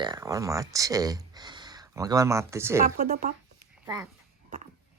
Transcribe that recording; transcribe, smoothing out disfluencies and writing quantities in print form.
আবার মারছে আমাকে, আবার মারতেছে। পাপ করে দাও, পাপ। পাপ।